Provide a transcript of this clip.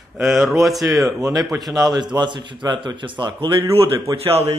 Році вони починали з 24 числа. Коли люди почали